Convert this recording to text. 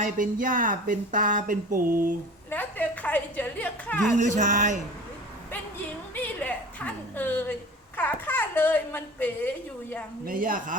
เป็นย่าเป็นตาเป็นปู่ แล้วแต่ใครจะเรียกข้า หญิงหรือชาย เป็นหญิงนี่แหละท่านเอ๋ยขาข้าเลยมันเป๋อยู่อย่างนี้ แม่ย่าขา